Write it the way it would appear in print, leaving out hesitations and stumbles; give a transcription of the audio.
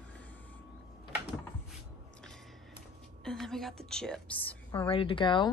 And then we got the chips. We're ready to go.